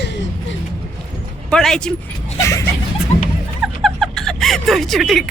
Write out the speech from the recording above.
पढाइची दुईचोटि।